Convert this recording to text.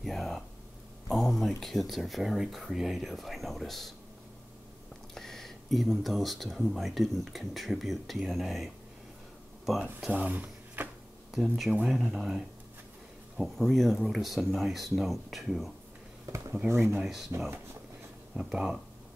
Yeah, all my kids are very creative, I notice. Even those to whom I didn't contribute DNA. But then Joanne and I, oh, Maria wrote us a nice note too. A very nice note about